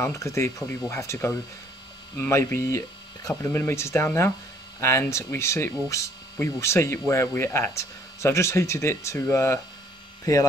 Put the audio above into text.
Because they probably will have to go maybe a couple of millimeters down now, and we will see where we're at. So I've just heated it to PLA.